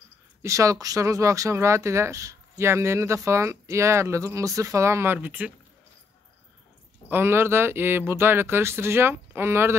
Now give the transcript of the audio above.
İnşallah kuşlarımız bu akşam rahat eder. Yemlerini de falan iyi ayarladım. Mısır falan var bütün. Onları da buğdayla karıştıracağım. Onları da